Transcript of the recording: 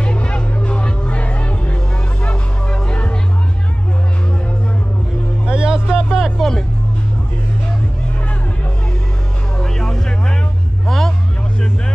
Hey, y'all step back for me. Hey, y'all shut down? Huh? Y'all shut down?